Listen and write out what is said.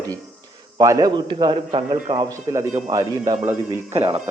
അരി. പല വീട്ടുകാരും തങ്ങൾക്ക് ആവശ്യത്തിലധികം അരി ഉണ്ടാകുമ്പോൾ അത് വിൽക്കലാണ്.